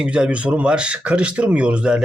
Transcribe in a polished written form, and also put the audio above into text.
Güzel bir sorun var. Karıştırmıyoruz değerli.